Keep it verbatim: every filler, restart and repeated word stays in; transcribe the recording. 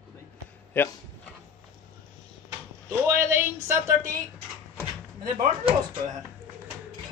Ja. Da er det innsettertid. Men det er barnelås på det her.